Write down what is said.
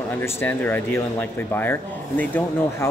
Understand their ideal and likely buyer, and they don't know how